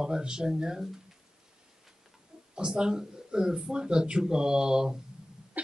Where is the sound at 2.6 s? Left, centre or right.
Centre.